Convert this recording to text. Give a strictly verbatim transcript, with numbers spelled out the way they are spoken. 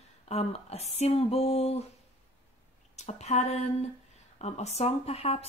um, a symbol, a pattern, um, a song perhaps.